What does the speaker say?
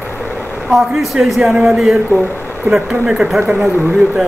आखिरी स्टेज से आने वाली एयर को कलेक्टर में इकट्ठा करना ज़रूरी होता है।